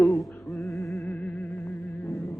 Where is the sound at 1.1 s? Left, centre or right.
Centre.